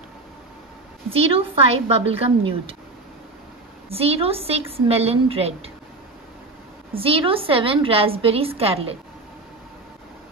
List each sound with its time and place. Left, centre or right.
1.1 s a woman's voice: right
3.9 s a woman's voice: right
6.9 s a woman's voice: right